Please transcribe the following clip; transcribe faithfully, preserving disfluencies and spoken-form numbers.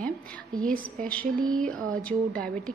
ये स्पेशली जो डायबिटिक।